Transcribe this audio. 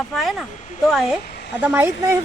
आहे ना, तो आहे. आता माहीत नाही.